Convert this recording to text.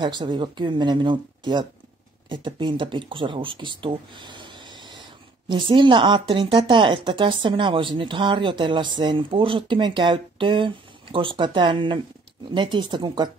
8-10 minuuttia, että pinta pikkusen ruskistuu. Niin sillä ajattelin tätä, että tässä minä voisin nyt harjoitella sen pursuttimen käyttöä, koska tämän netistä kun